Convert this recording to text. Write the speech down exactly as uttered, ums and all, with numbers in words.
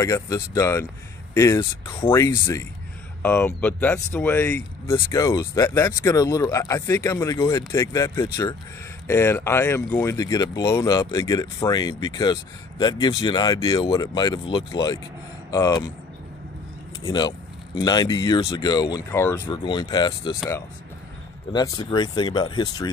I got this done is crazy. Um, but that's the way this goes. That that's gonna literally, I think I'm gonna go ahead and take that picture and I am going to get it blown up and get it framed, because that gives you an idea what it might have looked like, um, you know, ninety years ago when cars were going past this house. And that's the great thing about history.